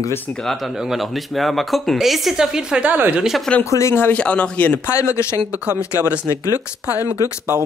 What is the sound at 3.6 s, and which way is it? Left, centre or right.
Speech, left.